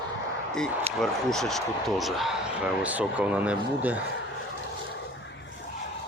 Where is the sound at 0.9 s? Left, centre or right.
Centre.